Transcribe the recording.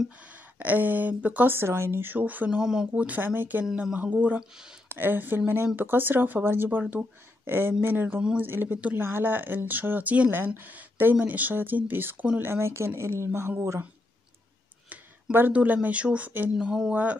بكثرة، يعني يشوف ان هو موجود في أماكن مهجورة في المنام بكثرة، فبرضه برضو من الرموز اللي بتدل على الشياطين، لأن دايما الشياطين بيسكنوا الأماكن المهجورة. برضو لما يشوف ان هو.